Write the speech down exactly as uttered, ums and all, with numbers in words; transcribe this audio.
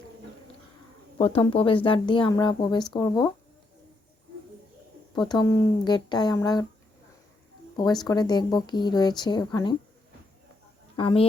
প্রথম প্রবেশদ্বার দিয়ে আমরা প্রবেশ করব। প্রথম গেটটায় আমরা প্রবেশ করে দেখব কি রয়েছে ওখানে। আমি।